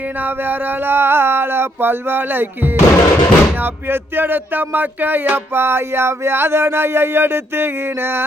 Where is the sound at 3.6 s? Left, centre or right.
Right.